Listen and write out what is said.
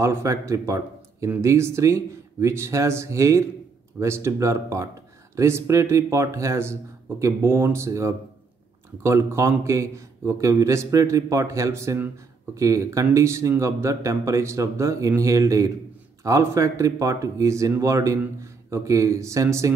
Olfactory part. In these three, which has hair? Vestibular part. Respiratory part has, okay, bones called conchae. Okay, respiratory part helps in, okay, conditioning of the temperature of the inhaled air. Olfactory part is involved in, okay, sensing.